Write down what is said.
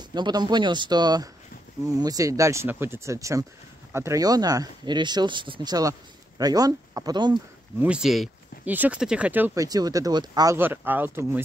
Но потом понял, что музей дальше находится, чем от района, и решил, что сначала район, а потом музей. И еще, кстати, хотел пойти вот это вот Алвар Аалто музей.